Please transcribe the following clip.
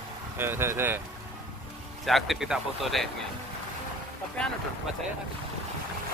Si aktif kita foto deh. Tapi anu dong, wajahnya aktif.